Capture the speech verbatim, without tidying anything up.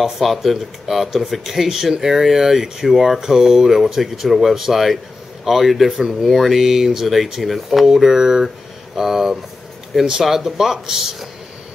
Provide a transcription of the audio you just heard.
Authentication area, your Q R code that will take you to the website, all your different warnings and eighteen and older. Um, inside the box.